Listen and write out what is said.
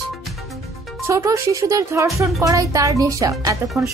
ছোট শিশুদের ধর্ষণ করাই তার নেশা। এতক্ষণ।